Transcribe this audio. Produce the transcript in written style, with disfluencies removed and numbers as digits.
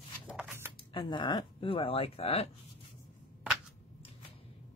And that. Ooh, I like that.